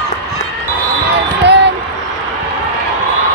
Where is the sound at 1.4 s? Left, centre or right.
Right.